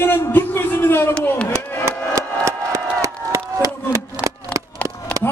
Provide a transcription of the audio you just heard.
저는 믿고 있습니다, 여러분. 여러분.